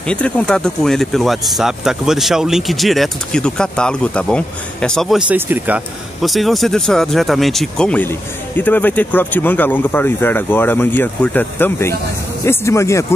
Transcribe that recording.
Entre em contato com ele pelo WhatsApp, tá? Que eu vou deixar o link direto aqui do catálogo, tá bom? É só vocês clicar, vocês vão ser direcionados diretamente com ele. E também vai ter cropped manga longa para o inverno agora, manguinha curta também. Esse de manguinha curta